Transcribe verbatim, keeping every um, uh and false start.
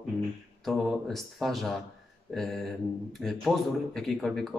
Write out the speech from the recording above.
to stwarza pozór jakiejkolwiek.